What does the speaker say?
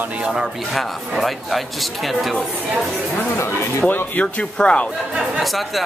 Money on our behalf, but I just can't do it. No. Well, you're too proud. It's not that.